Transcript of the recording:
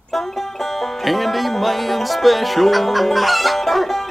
Handyman Special.